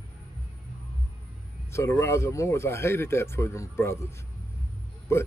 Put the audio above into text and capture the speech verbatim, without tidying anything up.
So the Rise of Moors, I hated that for them brothers. But